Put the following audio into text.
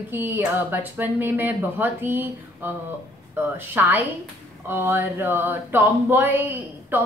क्योंकि बचपन में मैं बहुत ही शाई और टॉम बॉय।